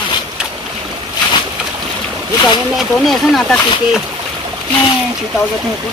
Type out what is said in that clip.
Kuv tso me me rau nej xwb no tag kis ces nej tsis tau yog kuv.